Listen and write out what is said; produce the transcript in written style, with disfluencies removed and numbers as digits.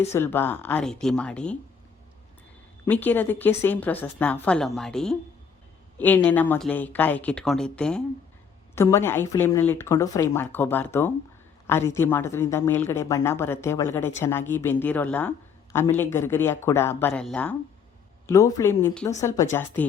ಸುಲಭ ಆ ರೀತಿ ಮಾಡಿ. ಮಿಕ್ಕಿರೋದಕ್ಕೆ ಸೇಮ್ ಪ್ರೊಸೆಸ್ನ ಫಾಲೋ ಮಾಡಿ. ಎಣ್ಣೆನ ಮೊದಲೇ ಕಾಯಕ್ಕಿಟ್ಕೊಂಡಿದ್ದೆ. ತುಂಬಾ ಹೈ ಫ್ಲೇಮ್ನಲ್ಲಿ ಇಟ್ಕೊಂಡು ಫ್ರೈ ಮಾಡ್ಕೋಬಾರ್ದು. ಆ ರೀತಿ ಮಾಡೋದ್ರಿಂದ ಮೇಲ್ಗಡೆ ಬಣ್ಣ ಬರುತ್ತೆ, ಒಳಗಡೆ ಚೆನ್ನಾಗಿ ಬೆಂದಿರೋಲ್ಲ, ಆಮೇಲೆ ಗರ್ಗರಿಯಾಗಿ ಕೂಡ ಬರಲ್ಲ. ಲೋ ಫ್ಲೇಮ್ಗಿಂತಲೂ ಸ್ವಲ್ಪ ಜಾಸ್ತಿ.